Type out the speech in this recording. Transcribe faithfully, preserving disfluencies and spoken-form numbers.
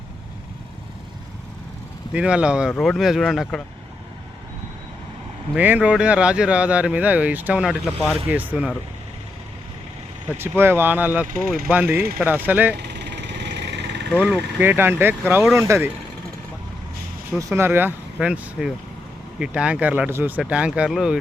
దీనివల్ల రోడ్డు మీద చూడండి, అక్కడ మెయిన్ రోడ్డు మీద, రాజీవ్ రహదారి మీద ఇష్టం ఉన్నట్టు ఇట్లా పార్క్ చేస్తున్నారు. చచ్చిపోయే వాహనాలకు ఇబ్బంది. ఇక్కడ అసలే టోల్ గేట్ అంటే క్రౌడ్ ఉంటుంది. చూస్తున్నారుగా ఫ్రెండ్స్, ఇగో ఈ ట్యాంకర్లు, అటు చూస్తే ట్యాంకర్లు.